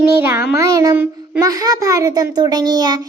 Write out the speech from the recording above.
പിന്നെ രാമായണം, മഹാഭാരതം തുടങ്ങിയ